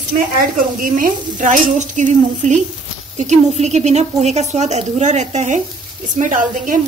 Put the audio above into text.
इसमें ऐड करूंगी मैं ड्राई रोस्ट की हुई मूंगफली, क्योंकि मूंगफली के बिना पोहे का स्वाद अधूरा रहता है। इसमें डाल देंगे हम।